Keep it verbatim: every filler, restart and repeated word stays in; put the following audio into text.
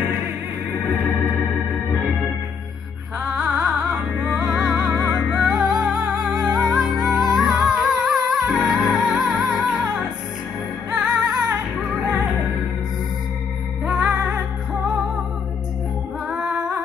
How marvelous that grace that caught my